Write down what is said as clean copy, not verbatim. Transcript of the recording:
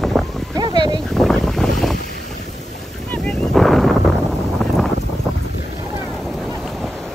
Here, baby.